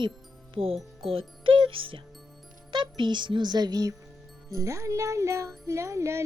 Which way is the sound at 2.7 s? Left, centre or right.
Right.